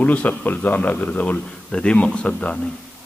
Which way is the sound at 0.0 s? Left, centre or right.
Left.